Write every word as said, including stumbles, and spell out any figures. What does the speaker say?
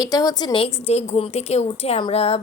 এটা হচ্ছে next day, ঘুম থেকে উঠে আমরা।